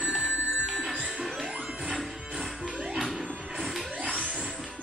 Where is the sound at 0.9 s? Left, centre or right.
Right.